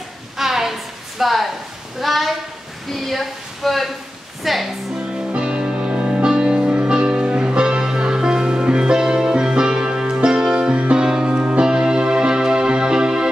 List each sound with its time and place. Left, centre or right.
0.4 s a sound: centre
2.0 s a woman's voice: centre
5.3 s music: right